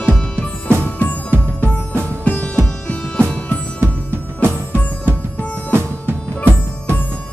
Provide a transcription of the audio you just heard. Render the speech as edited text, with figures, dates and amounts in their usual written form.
(no speech)